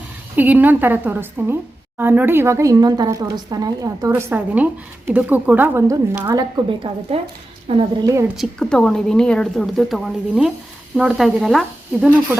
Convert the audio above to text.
ಈಗ ಇನ್ನೊಂದು ಥರ ತೋರಿಸ್ತೀನಿ. ನೋಡಿ, ಇವಾಗ ಇನ್ನೊಂದು ಥರ ತೋರಿಸ್ತಾ ಇದ್ದೀನಿ. ಇದಕ್ಕೂ ಕೂಡ ಒಂದು ನಾಲ್ಕು ಬೇಕಾಗುತ್ತೆ. ನಾನು ಅದರಲ್ಲಿ ಎರಡು ಚಿಕ್ಕ ತೊಗೊಂಡಿದ್ದೀನಿ, ಎರಡು ದೊಡ್ಡದು ತೊಗೊಂಡಿದ್ದೀನಿ. ನೋಡ್ತಾ ಇದ್ದೀರಲ್ಲ, ಇದನ್ನು ಕೂಡ.